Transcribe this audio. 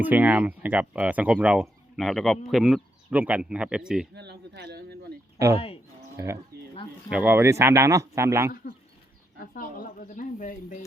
สวยงามให้กับสังคมเรานะครับ แล้วก็เพื่อนมนุษย์ร่วมกันนะครับ FC เพื่อนหลังสุดท้ายแล้วแม่นบ่นี่ เออ เออ แล้วก็วันนี้สามหลังเนาะสามหลัง เราจะนั่งไป